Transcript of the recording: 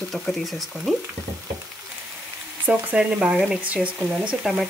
తొక్క తీసేసుకొని సో ఒకసారి నేను బాగా మిక్స్ చేసుకున్నాను. సో టమాటా.